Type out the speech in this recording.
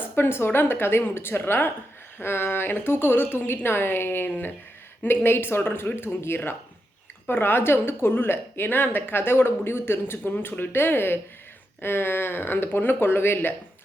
சஸ்பென்ஸோடு அந்த கதையை முடிச்சிட்றா. எனக்கு தூக்கம் வரும், தூங்கிட்டு நான் இன்னைக்கு நைட் சொல்கிறேன்னு சொல்லிட்டு தூங்கிடுறான். அப்போ ராஜா வந்து கொல்லலை, ஏன்னா அந்த கதையோட முடிவு தெரிஞ்சுக்கணும்னு சொல்லிட்டு அந்த பொண்ணை கொல்லவே இல்லை.